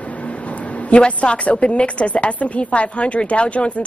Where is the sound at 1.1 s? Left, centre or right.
Left.